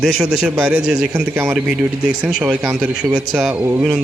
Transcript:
দেশ ও দেশের বাইরে যে যেখান থেকে আমার এই ভিডিওটি দেখছেন সবাইকে আন্তরিক শুভেচ্ছা ও অভিনন্দন।